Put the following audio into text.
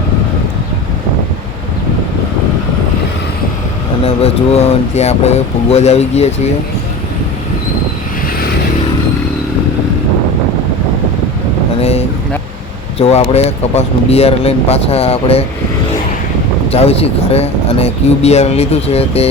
અને બસ જુઓ, ત્યાં આપણે ભગવા જ આવી ગયા છીએ. અને જો આપણે કપાસનું બિયારણ લઈને પાછા આપણે જાવી છીએ ઘરે. અને કયું બિયારણ લીધું છે તે.